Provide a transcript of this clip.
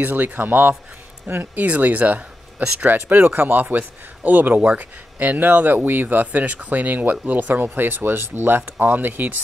Easily come off. Easily is a stretch, but it'll come off with a little bit of work. And now that we've finished cleaning what little thermal paste was left on the heat